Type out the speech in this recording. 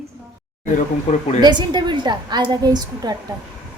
এরকম করে পড়ে আছে। ড্রেসিং টেবিলটা আর দেখে এই স্কুটারটা।